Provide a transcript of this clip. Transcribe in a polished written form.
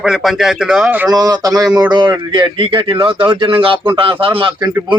పంచాయతీలో 293 డీకేటీలో దౌర్జన్యంగా ఆపుకుంటున్నారు సార్. మాకు సెంటు భూమి.